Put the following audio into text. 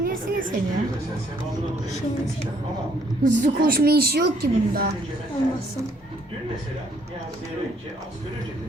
Nesini seviyor? Hızlı koşma işi yok ki bunda. Olmasın. Dün mesela Niyazi Zeybekçi asgari ücretin